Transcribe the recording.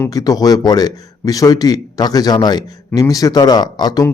আতঙ্কিত হয়ে পড়ে। বিষয়টি তাকে জানায়। নিমিষে তারা আতঙ্কিত।